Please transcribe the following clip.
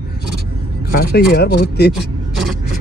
काट रही है यार बहुत तेज।